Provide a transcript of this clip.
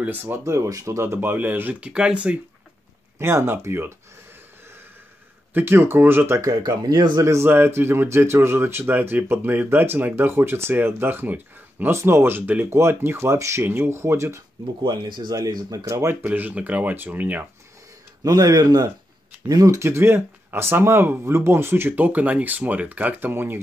С водой, в общем, туда добавляю жидкий кальций, и она пьет. Текилка уже такая ко мне залезает, видимо, дети уже начинают ей поднаедать, иногда хочется ей отдохнуть. Но снова же далеко от них вообще не уходит. Буквально, если залезет на кровать, полежит на кровати у меня. Ну, наверное, минутки две, а сама в любом случае только на них смотрит. Как там у них